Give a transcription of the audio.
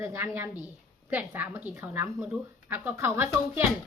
ฤกษ์งามยามดี เพื่อนสาวมากินข้าวนำ มาดู เอากับข้าวมาส่งเพื่อน